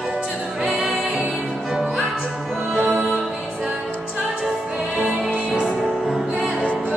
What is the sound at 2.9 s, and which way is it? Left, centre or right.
Music, centre.